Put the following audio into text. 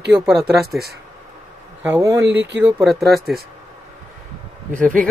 Líquido para trastes. Jabón líquido para trastes. Y se fija.